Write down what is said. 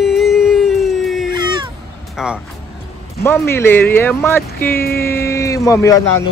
हाँ, मम्मी ले रही है मटकी। मम्मी और नानू।